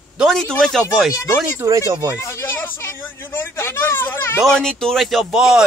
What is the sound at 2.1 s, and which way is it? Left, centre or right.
Speech, left.